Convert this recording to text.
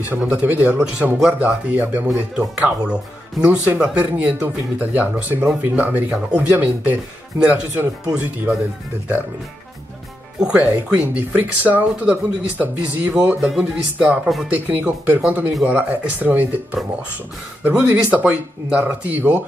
Siamo andati a vederlo, ci siamo guardati e abbiamo detto: cavolo, non sembra per niente un film italiano, sembra un film americano, ovviamente nell'accezione positiva del termine. Ok, quindi Freaks Out dal punto di vista visivo, dal punto di vista proprio tecnico, per quanto mi riguarda è estremamente promosso. Dal punto di vista poi narrativo,